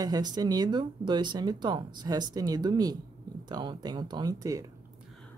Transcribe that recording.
Ré sustenido, dois semitons. Ré sustenido, Mi. Então, tem um tom inteiro.